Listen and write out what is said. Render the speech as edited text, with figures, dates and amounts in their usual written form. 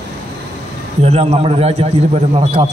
ഇതെല്ലാം നമ്മുടെ രാജ്യത്ത് ഇതുവരെ നടക്കാത്ത.